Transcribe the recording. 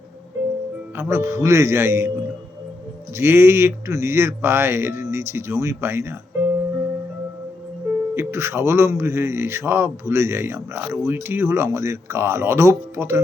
আমরা ভুলে যাই এগুলো। যেই একটু নিজের পায়ের নিচে জমি পাই না, একটু স্বাবলম্বী হয়ে যাই, সব ভুলে যাই আমরা। আর ওইটি হলো আমাদের কাল, অধঃপতন।